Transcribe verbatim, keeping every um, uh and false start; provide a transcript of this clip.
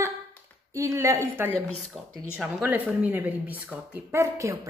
il, il tagliabiscotti, diciamo, con le formine per i biscotti. Perché ho